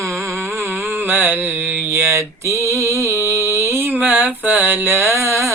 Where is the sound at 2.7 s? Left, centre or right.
Right.